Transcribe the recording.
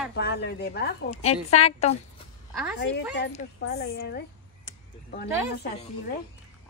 Palos debajo. Exacto. Ah, sí, pues. Hay tantos palos, ya ves. Ponemos así, ¿ves?